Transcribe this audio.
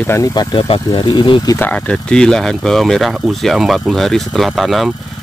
Tani, pada pagi hari ini kita ada di lahan bawang merah usia 40 hari setelah tanam.